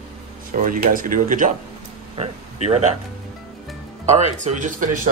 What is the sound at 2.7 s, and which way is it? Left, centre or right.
Speech, centre.